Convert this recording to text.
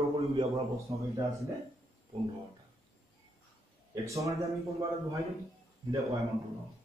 কৰি উলিয়াব পৰা প্ৰশ্ন কেইটা আছিলে? 15টা। এক্সৰ মান আমি কোনোবা এটাত বহাই দিম, দিলে ৱাই মানটো ওলাব।